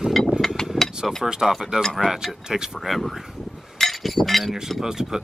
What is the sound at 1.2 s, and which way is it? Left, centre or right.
Speech, centre.